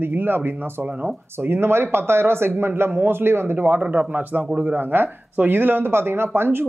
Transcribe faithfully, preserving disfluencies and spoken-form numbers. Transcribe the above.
இல்லை அப்படின்னு தான் சொல்லணும். ஸோ இந்த மாதிரி பத்தாயிரம் ரூபா செக்மெண்ட்ல மோஸ்ட்லி வந்துட்டு water drop notch தான் கொடுக்குறாங்க. ஸோ இதில் வந்து பார்த்தீங்கன்னா பஞ்ச்.